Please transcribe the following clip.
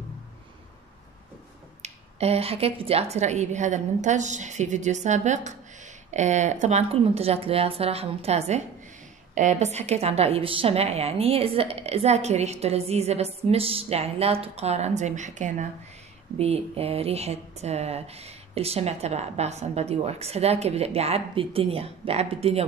حكيت بدي أعطي رأيي بهذا المنتج في فيديو سابق. طبعا كل منتجات لوريال صراحة ممتازة، بس حكيت عن رأيي بالشمع، يعني زاكي ريحته لذيذة، بس مش يعني لا تقارن زي ما حكينا بريحة الشمع تبع Bath and Body Works. هداك بيعبي الدنيا، بيعبي الدنيا.